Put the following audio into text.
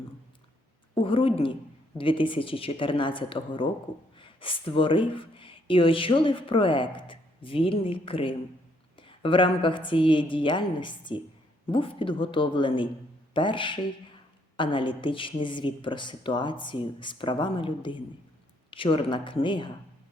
У грудні 2014 року створив і очолив проект «Вільний Крим». В рамках цієї діяльності був підготовлений перший аналітичний звіт про ситуацію з правами людини «Чорна книга».